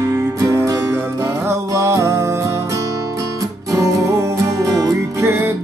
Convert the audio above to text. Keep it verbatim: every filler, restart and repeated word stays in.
だからは遠いけ。